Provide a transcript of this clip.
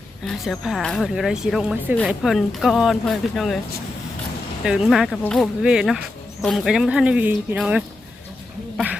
เสื้อผ้าเพิ่นก็เลยสิลงมาซื้อให้เพิ่นก่อนเพิ่นพี่น้องเอ้ย ตื่นมากับพ่อพ่อพี่เวทเนาะผมก็ยังบ่ทันได้วีพี่น้องเอ้ย ไป